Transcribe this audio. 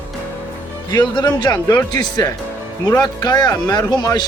Yıldırımcan 4 hisse. Murat Kaya merhum Ayşe.